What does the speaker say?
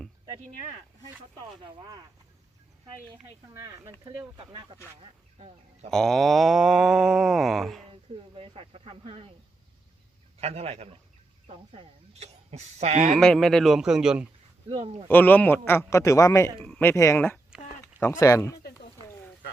แต่ทีเนี้ยให้เขาต่อแบบว่า ให้ข้างหน้า มันเขาเรียกว่ากลับหน้ากลับหลังอ่ะเออ อ๋อ คือบริษัทเขาทำให้ คันเท่าไหร่ครับเนี่ย 200,000 แสน ไม่ได้รวมเครื่องยนต์ รวมหมด โอ้รวมหมดอ้าวก็ถือว่าไม่แพงนะ ใช่ 200,000 มันเป็นตัวโฮ